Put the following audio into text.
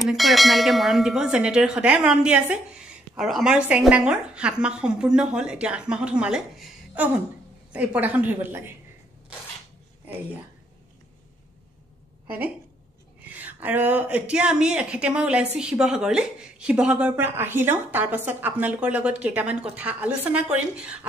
এনেকৈ আপোনালোকে মৰম দিব যেনেদৰে সদায় মৰম দি আছে। আৰু আমাৰ চেং ডাঙৰ 7 মাহ সম্পূৰ্ণ হ'ল, এতিয়া 8 মাহত সোমালে। অ' শুন, এই পৰ্দাখন ধৰিব লাগে, এইয়া হয়নে? আৰু এতিয়া আমি এখেতে মই ওলাইছোঁ শিৱসাগৰলৈ। শিৱসাগৰৰ পৰা আহি লওঁ, তাৰপাছত আপোনালোকৰ লগত কেইটামান কথা আলোচনা কৰিম।